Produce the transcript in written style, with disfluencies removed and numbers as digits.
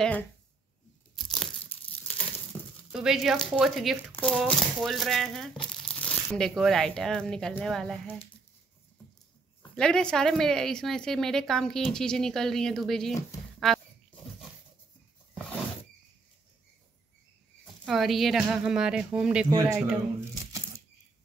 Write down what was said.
हैं। दुबे जी अब fourth gift को खोल रहे हैं। डेकोर आइटम निकलने वाला है। लग रहा है सारे मेरे इसमें से मेरे काम की चीज़ें निकल रही हैं दुबे जी। आप और ये रहा हमारे home decor item.